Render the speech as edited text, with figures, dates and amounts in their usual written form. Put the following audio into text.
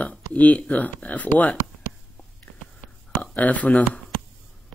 一，对吧？Fy，好，F 呢？